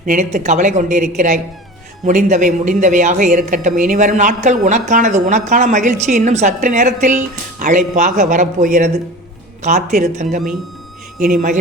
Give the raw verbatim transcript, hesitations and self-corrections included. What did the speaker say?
நினைத்து கவலை கொண்டிருக்கிறாய். முடிந்தவை முடிந்தவையாக இருக்கட்டும். இனி வரும் நாட்கள் உனக்கானது. உனக்கான மகிழ்ச்சி இன்னும் சற்று நேரத்தில் அழைப்பாக வரப்போகிறது. காத்திரு தங்கமே. இனி மகிழ்ச்சி.